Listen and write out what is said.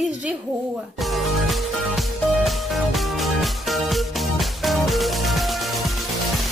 De rua.